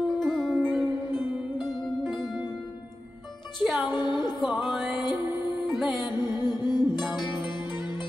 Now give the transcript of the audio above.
Trong khói men nồng.